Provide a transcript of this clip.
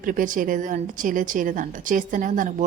Prepare చేయలేదు అంటే చేయలేదు చేయలేదు అంట. చేస్తేనే దానికి.